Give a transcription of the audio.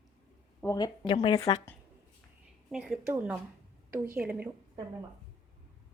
วงเล็บยังไม่ได้ซัก นี่คือตู้นม ตู้เฮียอะไรไม่รู้เต็มไปหมด